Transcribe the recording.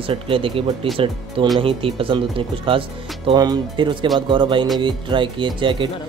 Shirt के लिए देखी, but T shirt तो नहीं थी पसंद उतनी कुछ खास। तो हम फिर उसके बाद गौरव भाई ने भी ट्राई किए जैकेट।